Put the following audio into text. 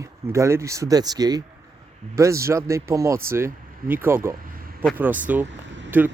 Galerii Sudeckiej bez żadnej pomocy nikogo. Po prostu tylko.